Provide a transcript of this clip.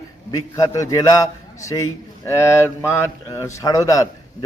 বিখ্যাত জেলা, সেই মা সারদার।